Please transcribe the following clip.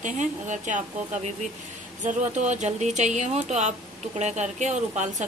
हैं। अगर आपको कभी भी ज़रूरत हो और जल्दी चाहिए हो तो आप टुकड़े करके और उबाल सकते।